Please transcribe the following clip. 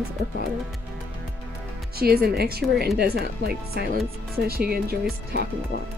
Or father. She is an extrovert and does not like silence, so she enjoys talking a lot.